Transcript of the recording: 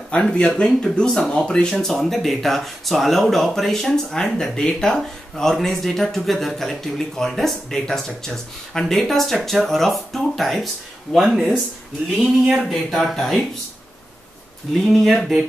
And we are going to do some operations on the data. So allowed operations and the data, organized data together collectively called as data structures. And data structure are of two types. One is linear data types. Linear data